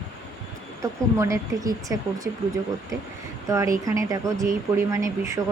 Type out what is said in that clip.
তো খুব মনের থেকে ইচ্ছা করছে পুজো করতে। তো আর এখানে দেখো যেই পরিমাণে।